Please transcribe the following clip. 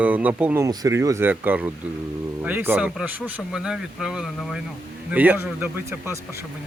На повному серйозі, як кажуть. А їх сам прошу, щоб мене відправили на війну. Не можу добитися паспорт, щоб мені.